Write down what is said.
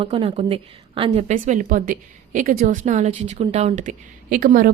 నమ్మకం నాకుంది అని చెప్పేసి వెళ్ళిపోద్ది. ఇక జ్యోత్స్న ఆలోచించుకుంటా ఉంటుంది. ఇక మరో